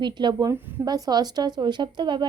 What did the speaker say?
Bit লবণ বা sauce toss ওইসব তো ব্যাপার।